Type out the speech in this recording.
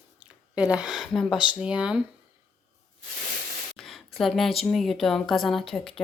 Belə, mən başlayım. Qızlar, mərcimi yudum, qazana tökdüm.